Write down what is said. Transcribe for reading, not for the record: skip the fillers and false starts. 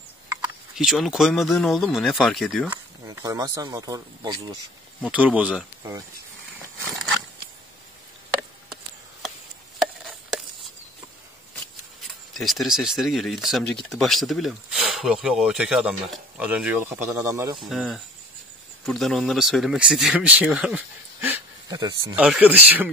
Hiç onu koymadığın oldu mu? Ne fark ediyor? Koymazsan motor bozulur. Motoru bozar. Evet. Testere sesleri geliyor. İdris amca gitti başladı bile mi? Yok yok, o öteki adamlar. Az önce yolu kapatan adamlar yok mu? He. Buradan onlara söylemek istediğim bir şey var mı? Etsinler. Arkadaşım.